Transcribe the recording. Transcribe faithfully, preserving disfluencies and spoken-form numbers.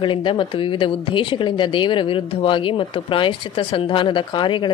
ಗಳಿಂದ ಮತ್ತು ವಿವಿಧ ಉದ್ದೇಶಗಳಿಂದ ದೇವರ ವಿರುದ್ಧವಾಗಿ ಮತ್ತು ಪ್ರಾಯಶ್ಚಿತ್ತ ಸಂಧಾನದ ಕಾರ್ಯಗಳ.